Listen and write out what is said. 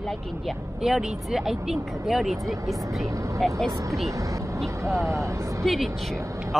Like India, there is, I think there is esprit, spiritual.